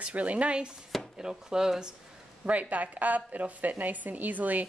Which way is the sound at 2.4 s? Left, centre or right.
Right.